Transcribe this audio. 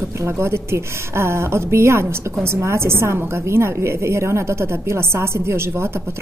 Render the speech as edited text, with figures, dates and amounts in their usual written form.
Prilagoditi odbijanju konzumacije samoga vina, jer je ona dotada bila sasvim dio života.